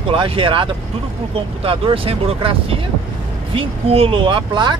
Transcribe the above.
Lá gerada tudo por computador, sem burocracia, vinculo a placa.